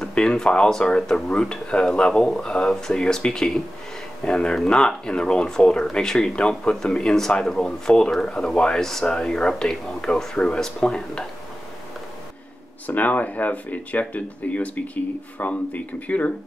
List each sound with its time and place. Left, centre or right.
0.0 s speech: centre
12.8 s speech: left